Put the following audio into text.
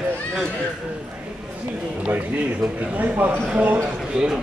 Ma chi sono tutti.